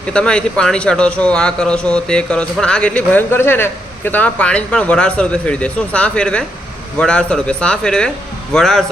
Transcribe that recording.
કે તમે અહીંથી પાણી છાંટો છો, આ કરો છો, તે કરો છો, પણ આગ એટલી ભયંકર છે ને કે તમે પાણીને પણ વરાળ સ્વરૂપે ફેરવી દે. શું? શા ફેરવે? વરાળ સ્વરૂપે. શા ફેરવે? વરાળ.